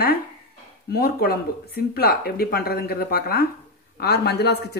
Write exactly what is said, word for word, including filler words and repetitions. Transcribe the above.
மோர் குழம்பு சிம்பிளாக எப்படி பண்ணுறதுங்கிறத பார்க்கலாம். R மஞ்சளாஸ் kitchen.